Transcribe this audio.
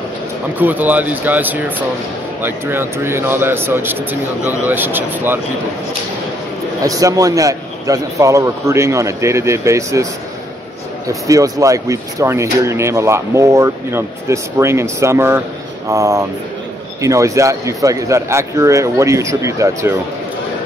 I'm cool with a lot of these guys here from like 3-on-3 and all that, so just continue to build relationships with a lot of people. As someone that doesn't follow recruiting on a day-to-day basis, it feels like we're starting to hear your name a lot more, you know, this spring and summer. You know, is that, do you feel like, is that accurate, or what do you attribute that to?